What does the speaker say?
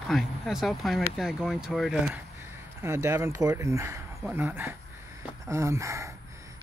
That's Alpine right there going toward Davenport and whatnot.